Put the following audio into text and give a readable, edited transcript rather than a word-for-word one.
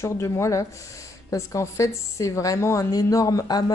De moi là, parce qu'en fait c'est vraiment un énorme amas.